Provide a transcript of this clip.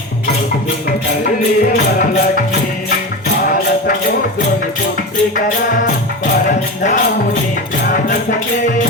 వచ్చును తల్లి వరలక్ష్మి, పాల సముద్రుని పుత్రికరా, పరంధాముని ప్రాణసఖే.